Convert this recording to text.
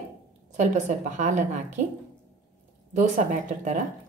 ಸ್ವಲ್ಪ ಸ್ವಲ್ಪ ಹಾಲನ್ನು ಹಾಕಿ ದೋಸೆ ಬ್ಯಾಟರ್ ಥರ.